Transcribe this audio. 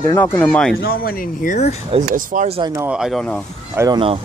They're not going to mind. There's not one in here? As far as I know, I don't know. I don't know.